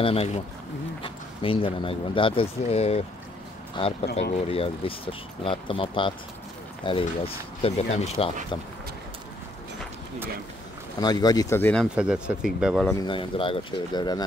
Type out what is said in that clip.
Megvan. Mindene megvan. De hát ez árkategória, az biztos. Láttam apát, elég az. Többet nem is láttam. Igen. A nagy gagyit azért nem fedezhetik be valami nagyon drága csődörre, nem?